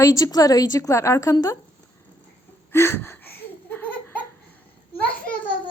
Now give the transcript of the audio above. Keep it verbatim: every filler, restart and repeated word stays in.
Ayıcıklar ayıcıklar arkanda. Nasıl?